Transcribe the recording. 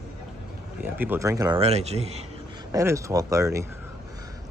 Yeah, people are drinking already. Gee, it is 12:30.